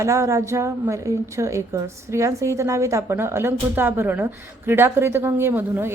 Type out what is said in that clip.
आला राजा म्लेच्छ एक. स्त्रियांसहित नावे तापन अलंकृत आभरण क्रीडा करीत गंगेमधून.